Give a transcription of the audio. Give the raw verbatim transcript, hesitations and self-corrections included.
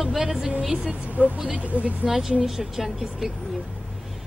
Березень місяць проходить у відзначенні Шевченківських днів.